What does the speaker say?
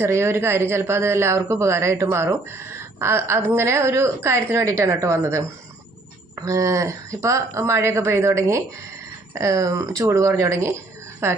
ചെറിയൊരു കാര്യം ചിലപ്പോൾ അത് എല്ലാവർക്കും ഉപകാരമായിട്ട് മാറും. അങ്ങനെ ഒരു കാര്യത്തിന് വേണ്ടിയിട്ടാണ് കേട്ടോ വന്നത്. ഇപ്പോൾ മഴയൊക്കെ പെയ്തു തുടങ്ങി, ചൂട് കുറഞ്ഞു തുടങ്ങി.